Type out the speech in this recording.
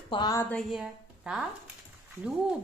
Падає, так? Люб.